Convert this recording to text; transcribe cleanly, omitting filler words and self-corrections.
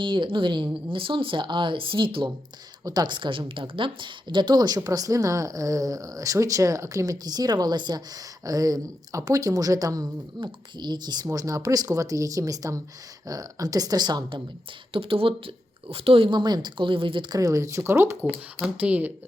Ну, вірні, не сонце, а світло, отак скажемо так, да? Для того, щоб рослина швидше акліматизувалася, а потім уже там, ну, якісь можна оприскувати якимись там антистресантами. Тобто, от в той момент, коли ви відкрили цю коробку,